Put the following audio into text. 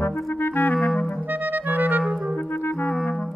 (no speech)